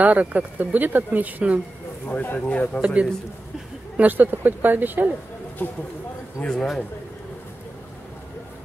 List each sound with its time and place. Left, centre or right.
0.0 s speech: right
2.0 s speech: left
2.8 s speech: centre
5.6 s speech: left
6.5 s speech: centre